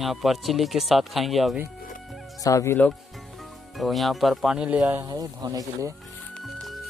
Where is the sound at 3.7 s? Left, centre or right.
Centre.